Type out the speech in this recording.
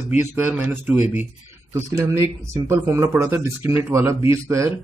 B square minus 2ab। तो उसके लिए हमने एक सिंपल फॉर्मूला पढ़ा था डिस्क्रिमिनेंट वाला, b square।